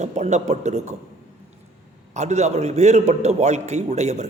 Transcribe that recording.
பண்ணப்பட்டிருக்கும். அது அவர்கள் வேறுபட்ட வாழ்க்கை உடையவர்கள்.